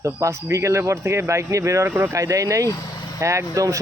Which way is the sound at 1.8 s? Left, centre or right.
Right.